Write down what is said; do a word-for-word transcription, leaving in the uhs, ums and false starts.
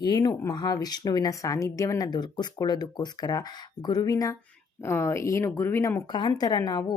ಏನು ಮಹಾವಿಷ್ಣುವಿನ ಸಾನ್ನಿಧ್ಯವನ್ನು ದೊರಕಿಸ್ಕೊಳ್ಳೋದಕ್ಕೋಸ್ಕರ ಗುರುವಿನ ಏನು ಗುರುವಿನ ಮುಖಾಂತರ ನಾವು.